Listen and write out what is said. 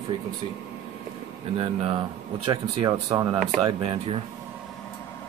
Frequency. And then we'll check and see how it's sounding on sideband here.